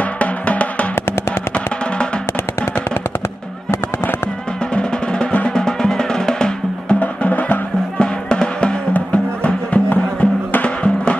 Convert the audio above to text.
(no speech)